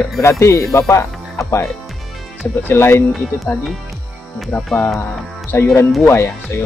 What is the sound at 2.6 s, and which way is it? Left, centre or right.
Speech, left.